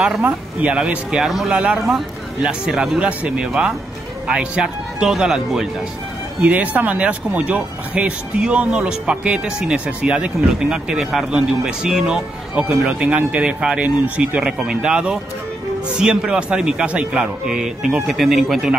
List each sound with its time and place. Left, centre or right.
0.2 s speech: right
0.7 s speech: centre
3.0 s speech: centre
6.4 s speech: right; by 18.8 s centre